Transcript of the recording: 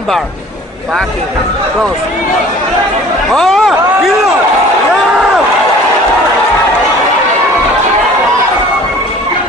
Bar. Fucking close. Oh! Hero! Yeah!